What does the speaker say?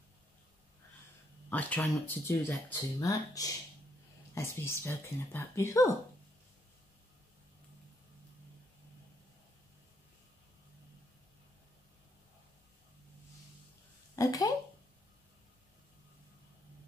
I try not to do that too much, as we've spoken about before. Okay?